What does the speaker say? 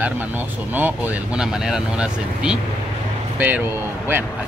Alarma no sonó o de alguna manera no la sentí. Pero bueno,